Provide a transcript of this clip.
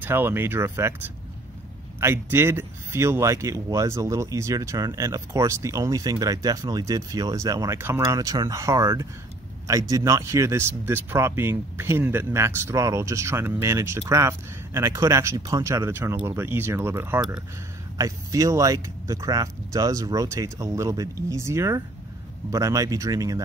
Tell a major effect. I did feel like it was a little easier to turn, and of course the only thing that I definitely did feel is that when I come around a turn hard, I did not hear this prop being pinned at max throttle, just trying to manage the craft, and I could actually punch out of the turn a little bit easier and a little bit harder. I feel like the craft does rotate a little bit easier, but I might be dreaming in that.